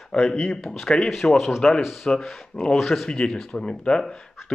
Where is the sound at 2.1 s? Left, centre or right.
Centre.